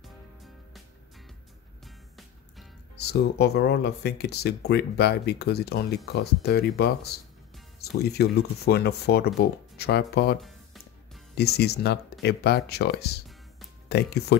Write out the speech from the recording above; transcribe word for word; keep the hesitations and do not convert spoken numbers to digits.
So overall, I think it's a great buy because it only costs thirty bucks. So if you're looking for an affordable tripod, this is not a bad choice. Thank you for